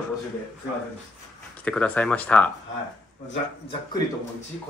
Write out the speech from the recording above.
募集ですいませんでし来てくださいました。た。はい。ざっくりともう。